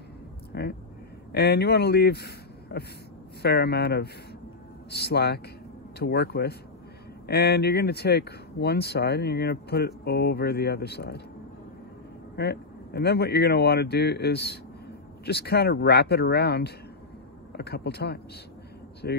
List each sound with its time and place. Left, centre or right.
0.5 s speech: left
12.4 s speech: left